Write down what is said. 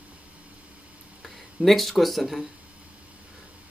Next question है।